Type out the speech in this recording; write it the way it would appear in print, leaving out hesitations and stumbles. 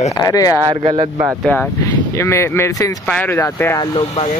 अरे यार गलत बात है यार, ये मेरे से इंस्पायर हो जाते हैं यार लोग बाग।